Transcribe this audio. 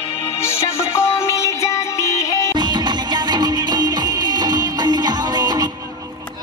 सबको मिल जाती है। बन जावे बिगड़ी रे, बन जावे।